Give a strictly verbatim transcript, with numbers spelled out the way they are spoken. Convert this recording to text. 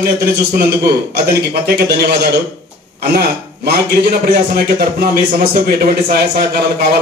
అతన్ని చూస్తున్నందుకు అతనికి ప్రత్యేక ధన్యవాదాలు. అన్న, మా గిరిజన ప్రజా సమైక్య తరఫున మీ సమస్యకు ఎటువంటి సహాయ సహకారాలు కావాలి.